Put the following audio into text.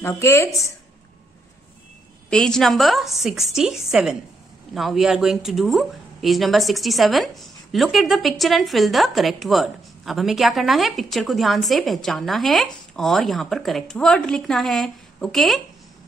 Now kids, page number 67. Now we are going to do page number 67. Look at the picture and fill the correct word. अब हमें क्या करना है? Picture को ध्यान से पहचानना है और यहाँ पर करेक्ट वर्ड लिखना है। ओके।